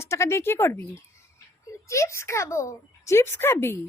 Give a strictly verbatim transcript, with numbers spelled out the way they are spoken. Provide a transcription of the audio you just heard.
টাকা দিয়ে কি করবি? চিপস খাবো। চিপস খাবি?